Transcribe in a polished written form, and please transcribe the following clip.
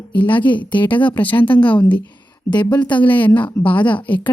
ఇలాగే తేటగా ప్రశాంతంగా ఉంది. దెబ్బలు తగిలాయన్న బాధ ఎక్కడ.